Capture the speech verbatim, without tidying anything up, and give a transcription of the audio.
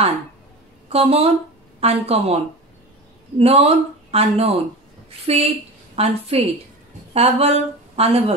Un. Common, uncommon. Known, unknown. Fit, unfit. Able, unable.